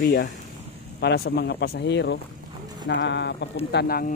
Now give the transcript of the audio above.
Area para sa mga pasahero na papunta ng